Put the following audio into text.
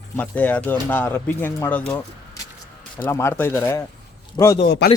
ಮತ್ತು ಅದನ್ನು ರಬ್ಬಿಂಗ್ ಹೆಂಗೆ ಮಾಡೋದು ಎಲ್ಲ ಮಾಡ್ತಾ ಇದ್ದಾರೆ. ಬ್ರೋ, ಅದು ಪಾಲಿಶ್.